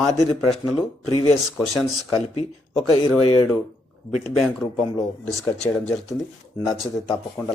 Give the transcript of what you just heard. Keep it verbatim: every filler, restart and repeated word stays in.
మాదిరి ప్రశ్నలు, previous questions కలిపి ఒక ఇరవై ఏడు బిట్ బ్యాంక్ రూపంలో డిస్కస్ చేయడం జరుగుతుంది. నచ్చితే తప్పకుండా.